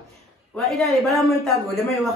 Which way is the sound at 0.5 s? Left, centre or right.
Centre.